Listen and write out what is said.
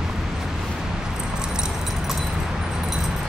(no speech)